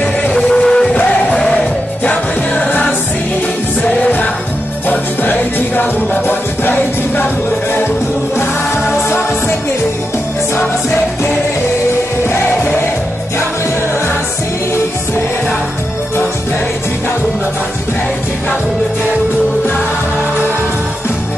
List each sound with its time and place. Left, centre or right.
0.4 s music: centre; by 7.2 s left
8.9 s music: left